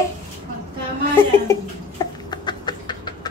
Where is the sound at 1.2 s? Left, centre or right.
Centre.